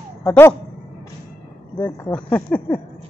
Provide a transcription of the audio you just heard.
हटो, देखो।